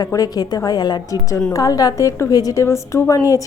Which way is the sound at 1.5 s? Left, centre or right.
Left.